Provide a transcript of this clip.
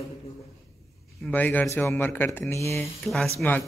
भाई घर से होमवर्क करते नहीं है, क्लास में।